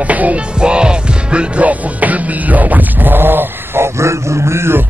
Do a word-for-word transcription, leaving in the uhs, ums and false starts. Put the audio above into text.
Four, five, may God forgive me, I was high. I label me a.